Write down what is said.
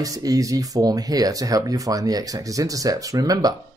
Easy form here to help you find the x-axis intercepts. Remember,